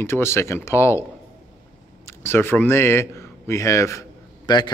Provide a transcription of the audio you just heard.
Into a second pole. So from there we have back.